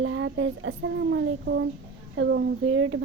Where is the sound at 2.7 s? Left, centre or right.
Right.